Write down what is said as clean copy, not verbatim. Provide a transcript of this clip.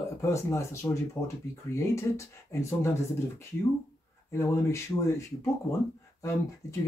A personalized astrology report to be created, and sometimes there's a bit of a queue, and I want to make sure that if you book one, that you